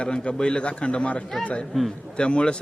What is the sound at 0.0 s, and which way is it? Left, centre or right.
A man's voice, centre.